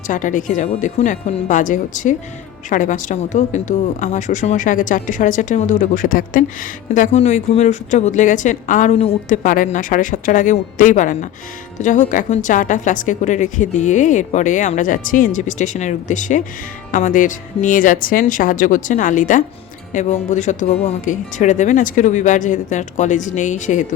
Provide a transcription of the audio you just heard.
চাটা রেখে যাব। দেখুন এখন বাজে হচ্ছে 5:30 মতো, কিন্তু আমার শ্বশুরমশাই আগে 4টে 4:30-এর মধ্যে উঠে বসে থাকতেন, কিন্তু এখন ওই ঘুমের ওষুধটা বদলে গেছে, আর উনি উঠতে পারেন না, 7:30-র আগে উঠতেই পারেন না। তো যাই হোক, এখন চাটা ফ্লাস্কে করে রেখে দিয়ে এরপরে আমরা যাচ্ছি এনজেপি স্টেশনের উদ্দেশ্যে। আমাদের নিয়ে যাচ্ছেন, সাহায্য করছেন আলিদা এবং বোধিসত্ত্ববাবু আমাকে ছেড়ে দেবেন। আজকে রবিবার, যেহেতু তার কলেজ নেই সেহেতু।